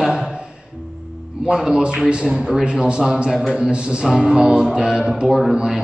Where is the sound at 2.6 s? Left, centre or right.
Right.